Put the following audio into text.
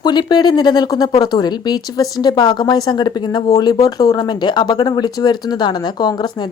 പുലിപ്പേടി നിലനിൽക്കുന്ന പുറത്തൂരിൽ ബീച്ച് ഫെസ്റ്റിന്റെ ഭാഗമായി സംഘടിപ്പിക്കുന്ന വോളിബോൾ ടൂർണമെന്റ് അപകടം വിളിച്ചു വരുത്തുന്നതാണെന്ന് കോൺഗ്രസ്.